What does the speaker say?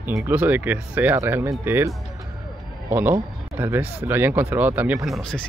Incluso de que sea realmente él o no. Tal vez lo hayan conservado también. Bueno, no sé si